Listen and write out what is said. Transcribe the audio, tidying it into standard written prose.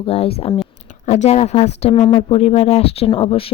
Guys, আমি আর যারা first time আমার পরিবারে আসছেন অবশ্যই।